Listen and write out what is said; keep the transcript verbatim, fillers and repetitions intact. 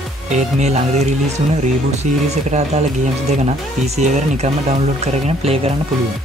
ඒත් මේ ළඟදී රිලීස් වුණ රීබූට් සීරීස් එකට අදාළ ගේම්ස් දෙක නම් P C එකට නිකම්ම ඩවුන්ලෝඩ් කරගෙන ප්ලේ කරන්න පුළුවන්.